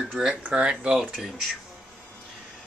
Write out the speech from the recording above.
Direct current voltage.